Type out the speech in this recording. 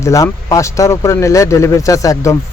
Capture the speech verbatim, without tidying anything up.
দিলাম। পাঁচটার উপরে নিলে ডেলিভারি চার্জ একদম।